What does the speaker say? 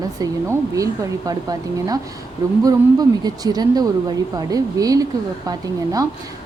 செய்யணும். வேல் வழிபாடு பார்த்திங்கன்னா ரொம்ப ரொம்ப மிகச்சிறந்த ஒரு வழிபாடு. வேலுக்கு பார்த்திங்கன்னா